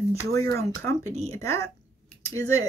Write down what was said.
Enjoy your own company. That is it.